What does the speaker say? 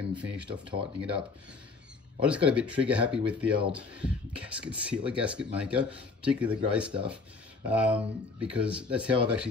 And finished off tightening it up. I just got a bit trigger happy with the old gasket sealer, gasket maker, particularly the grey stuff, because that's how I've actually